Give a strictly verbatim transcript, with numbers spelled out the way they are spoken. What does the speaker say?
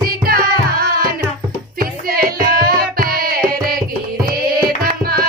का आना, फिसला पैर गिरे।